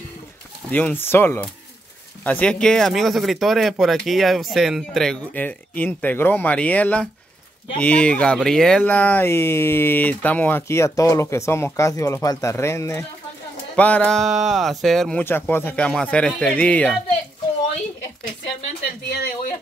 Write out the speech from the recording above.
De un solo. Así es que, amigos suscriptores, por aquí ya se integró Mariela y Gabriela, y estamos aquí a todos los que somos casi, solo falta Rene, para hacer muchas cosas que vamos a hacer este día. El día de hoy, especialmente el día de hoy,